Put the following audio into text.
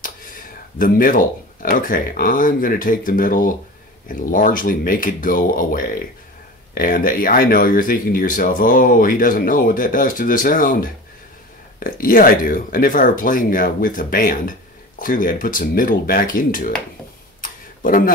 The middle. Okay, I'm going to take the middle and largely make it go away. And I know you're thinking to yourself, oh, he doesn't know what that does to the sound. Yeah, I do. And if I were playing with a band, clearly I'd put some middle back into it. But I'm not.